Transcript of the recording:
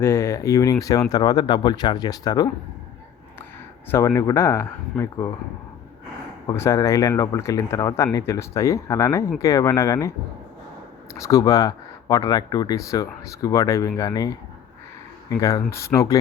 అదే ఈవినింగ్ 7 తర్వాత double charge చేస్తారు. సో అవన్నీ కూడా మీకు ఒకసారి ఐలాండ్ లోపలికి వెళ్ళిన తర్వాత అన్నీ తెలుస్తాయి. అలానే ఇంకా ఏమైనా కానీ scuba water activities, scuba diving కానీ, ఇంకా స్నోక్లింగ్.